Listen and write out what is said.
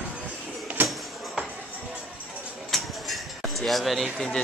Do you have anything to